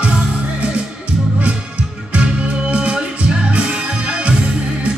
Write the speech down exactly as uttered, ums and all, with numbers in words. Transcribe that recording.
밤새도록 널 찾아헤맨.